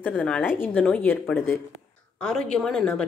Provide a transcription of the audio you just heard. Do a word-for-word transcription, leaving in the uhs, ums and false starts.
இந்த நோய் ஏற்படுது. ஆரோக்கியமான நபர்.